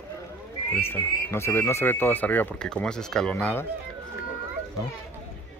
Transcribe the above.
Ahí está. No se ve todo hasta arriba porque como es escalonada, ¿no?